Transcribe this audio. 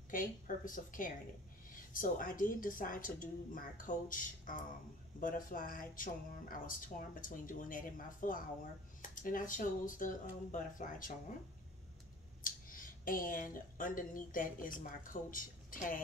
Okay, purpose of carrying it. So I did decide to do my Coach butterfly charm. I was torn between doing that and my flower, and I chose the butterfly charm. And underneath that is my Coach tag.